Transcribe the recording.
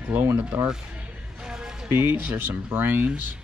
Glow in the dark beads. There's some brains.